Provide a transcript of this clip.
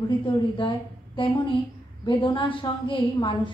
হৃদয়, তেমনি বেদনার সঙ্গেই মানুষ।